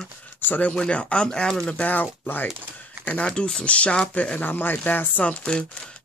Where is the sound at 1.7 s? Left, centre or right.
Left.